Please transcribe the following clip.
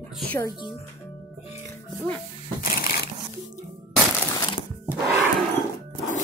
Show you.